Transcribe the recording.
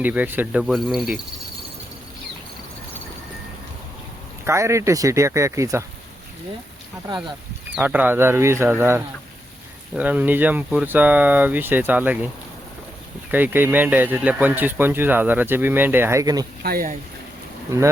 मेंढीपेक्षा double मेंढी. काय rate आहे शेट एका एकीचा? 18,000. 18,000, 20,000. मित्रांनो, निजामपूरचा विषय चालक आहे. काही काही मेंढ्या याच्यातल्या 25-25 हजाराच्या बी मेंढ्या आहे का नाही? आहे आहे. नर.